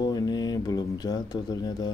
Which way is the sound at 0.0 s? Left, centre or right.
Centre.